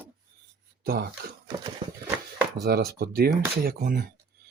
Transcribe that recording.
Так. Зараз подивимося, як вони.